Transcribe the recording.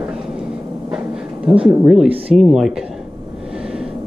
Doesn't really seem like